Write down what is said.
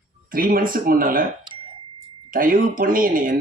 3 மந்த்ஸுக்கு முன்னால் தயவு பண்ணி என்னை எந்த